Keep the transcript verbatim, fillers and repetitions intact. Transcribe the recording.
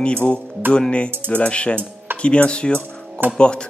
Niveau donné de la chaîne, qui bien sûr comporte.